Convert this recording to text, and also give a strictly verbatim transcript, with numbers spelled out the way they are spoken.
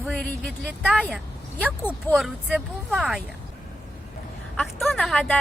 Вирій відлітає, в яку пору це буває? А хто нагадає?